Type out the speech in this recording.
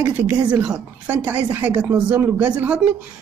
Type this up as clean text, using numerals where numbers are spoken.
في الجهاز الهضمي، فانت عايزه حاجة تنظم له الجهاز الهضمي.